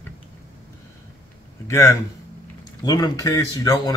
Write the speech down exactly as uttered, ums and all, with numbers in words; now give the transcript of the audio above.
Again, aluminum case, you don't want